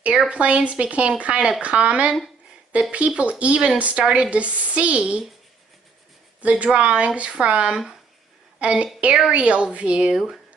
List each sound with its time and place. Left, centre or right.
0.3 s speech: right
6.4 s speech: right
7.7 s speech: centre
8.5 s speech: right
10.1 s speech: centre